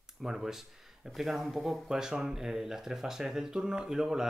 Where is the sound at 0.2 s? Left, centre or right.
Centre.